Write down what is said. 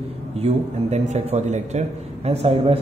you and then sit for the lecture, and side by